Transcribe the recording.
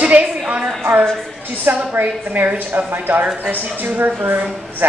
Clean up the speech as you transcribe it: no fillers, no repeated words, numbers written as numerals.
Today we honor to celebrate the marriage of my daughter Chrissy to her groom, Zach.